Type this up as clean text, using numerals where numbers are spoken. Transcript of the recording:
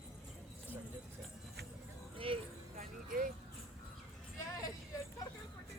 ಏಯ್ ರಾಣಿ, ಏಯ್.